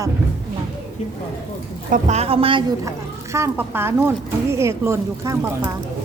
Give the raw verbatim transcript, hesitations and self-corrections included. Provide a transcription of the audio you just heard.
นะ ป๊าป๊าเอามาอยู่ข้างป๊าป๊านู่นของพี่เอกหล่นอยู่ข้างป๊าป๊า